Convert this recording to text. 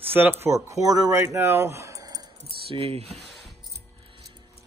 Set up for a quarter right now. Let's see.